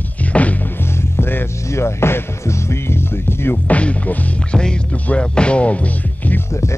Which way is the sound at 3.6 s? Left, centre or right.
Left.